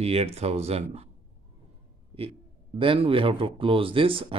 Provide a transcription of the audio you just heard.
8000. Then we have to close this.